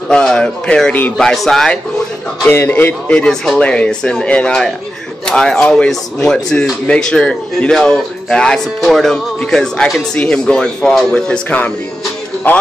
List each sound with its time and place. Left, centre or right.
0.1 s speech: centre
2.4 s speech: left